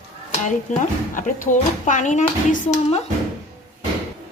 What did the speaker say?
આ રીતના આપણે થોડુંક પાણી નાખીશું આમાં.